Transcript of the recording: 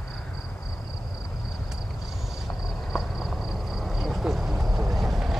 Sto zitto.